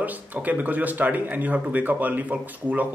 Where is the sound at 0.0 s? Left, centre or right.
Right.